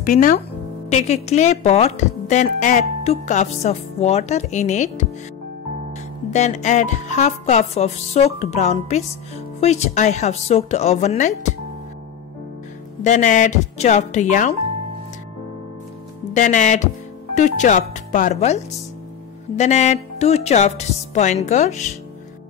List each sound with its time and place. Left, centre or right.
0.0 s speech: left
6.3 s speech: left
13.0 s speech: left
16.3 s speech: left